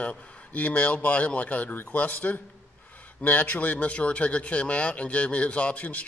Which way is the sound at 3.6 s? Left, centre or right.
Left.